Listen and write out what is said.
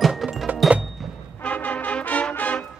(no speech)